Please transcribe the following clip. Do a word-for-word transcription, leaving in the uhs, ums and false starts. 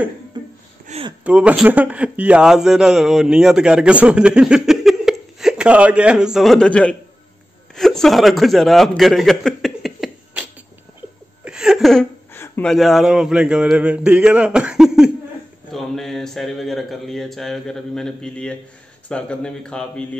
तू बस यहाँ से ना वो नियत करके सो जाएगी, खा के हमें सो न जाए, सारा कुछ आराम करेगा। मैं जा रहा हूँ अपने कमरे में, ठीक है ना। तो हमने सैरी वगैरह कर ली है, चाय वगैरह भी मैंने पी ली है, सदाकत ने भी खा पी ली।